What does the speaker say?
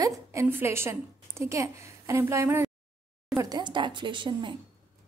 With inflation. ठीक है, unemployment करते हैं स्टैगफ्लेशन में।